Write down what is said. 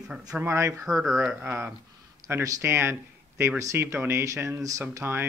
From what I've heard or understand, they receive donations sometimes.